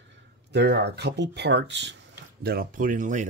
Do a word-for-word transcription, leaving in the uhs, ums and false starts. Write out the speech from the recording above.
There are a couple parts that I'll put in later.